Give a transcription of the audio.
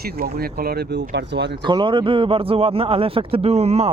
Ogólnie kolory były bardzo ładne. Kolory były bardzo ładne, ale efekty były małe.